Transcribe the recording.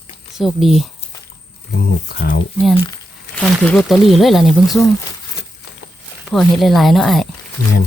โชคดี ละโงกขาว แม่นตอนถือลอตเตอรี่เลยล่ะนี่เบิ่งส่ง พ่อเห็ดหลายๆเนาะอ้าย แม่น